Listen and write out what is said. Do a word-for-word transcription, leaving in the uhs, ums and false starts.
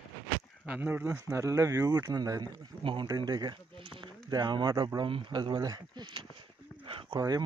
അന്ന് ഇവിടുന്ന് നല്ല വ്യൂ കിട്ടുന്നുണ്ടായിരുന്നു മൗണ്ടൈന്റെയൊക്കെ, രാമാടബ്ളം അതുപോലെ കുറേ.